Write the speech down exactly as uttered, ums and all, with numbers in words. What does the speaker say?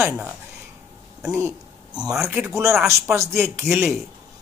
না, মানে মার্কেটগুলোর আশপাশ দিয়ে গেলে।